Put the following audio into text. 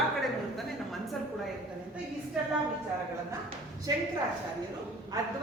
ಕಡೆನೂ ಇರ್ತಾನೆ, ನಮ್ಮ ಮನಸ್ಸಲ್ಲಿ ಕೂಡ ಇರ್ತಾನೆ ಅಂತ ಇಷ್ಟೆಲ್ಲ ವಿಚಾರಗಳನ್ನ ಶಂಕರಾಚಾರ್ಯರು.